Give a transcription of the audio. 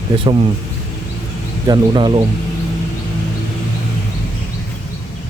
Desom janอุณาโลม.